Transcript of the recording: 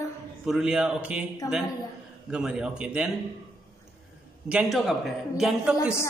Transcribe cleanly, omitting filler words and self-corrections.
Purulia, okay. Then Gamaria, okay. Then Gangtok आपका है। गैंगटॉक किस?